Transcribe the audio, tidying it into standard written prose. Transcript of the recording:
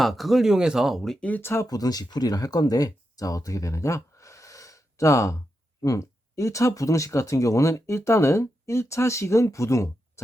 그걸 이용해서 우리 1차 부등식 풀이를 할 건데, 자, 어떻게 되느냐? 자, 1차 부등식 같은 경우는 일단은 1차식은 부등호. 자,